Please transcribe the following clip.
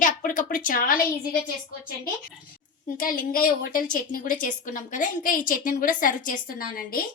అప్పటికప్పుడు చాలా ఈజీగా చేసుకోవచ్చండి. ఇంకా లింగయ్య హోటల్ చట్నీ కూడా చేసుకున్నాం కదా, ఇంకా ఈ చట్నీని కూడా సర్వ్ చేస్తున్నానండి.